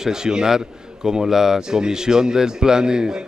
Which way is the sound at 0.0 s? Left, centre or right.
Centre.